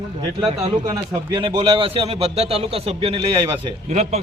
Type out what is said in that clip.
જેટલા તાલુકાના સભ્યને બોલાવ્યા છે, અમે બધા તાલુકા સભ્યને લઈ આવ્યા છે. વિરોધ પક્ષ.